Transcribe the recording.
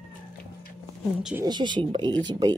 Si.